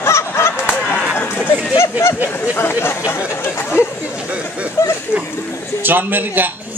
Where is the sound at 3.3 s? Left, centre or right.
Left.